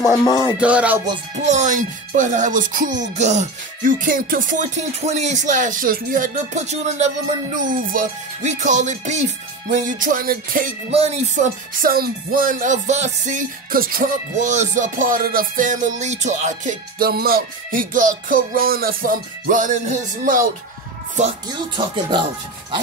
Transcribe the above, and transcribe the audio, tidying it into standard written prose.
My mind thought I was blind, but I was Kruger. You came to 1428 slashers. We had to put you in another maneuver. We call it beef when you trying to take money from someone of us, see? Cause Trump was a part of the family till I kicked him out. He got corona from running his mouth. Fuck you talking about. I